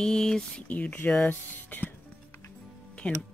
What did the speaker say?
These you just can